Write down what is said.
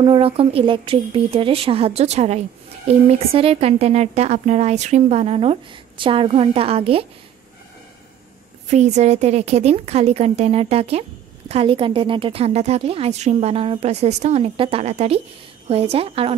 কোনো রকম ইলেকট্রিক বিটারের সাহায্য ছাড়াই। এই মিক্সারের কন্টেনারটা আপনারা আইসক্রিম বানানোর 4 ঘন্টা আগে ফ্রিজারেতে রেখে দিন খালি কন্টেনারটাকে। খালি কন্টেনারটা ঠান্ডা থাকলে আইসক্রিম বানানোর প্রসেসটা অনেকটা তাড়াতাড়ি হয়ে যায় আর।